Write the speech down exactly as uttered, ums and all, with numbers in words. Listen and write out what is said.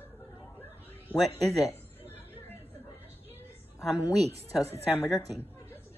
What is it? How many weeks till September thirteenth?